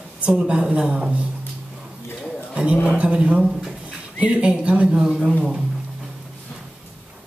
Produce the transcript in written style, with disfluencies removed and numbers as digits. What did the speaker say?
It's all about love. Yeah. And him not coming home. He ain't coming home no more.